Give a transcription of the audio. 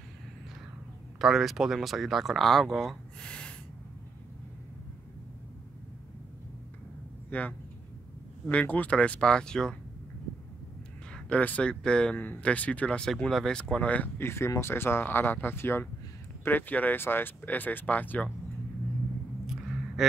Tal vez podemos ayudar con algo. Yeah. Me gusta el espacio del sitio la segunda vez cuando hicimos esa adaptación. Prefiero ese espacio.